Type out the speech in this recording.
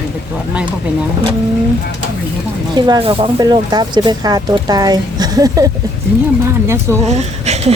ไปตรวจไม่บ่เป็นหยัง คิดว่ากับของเป็นโรคตับสิไปฆ่าตัวตาย เนี่ยบ้านยะโส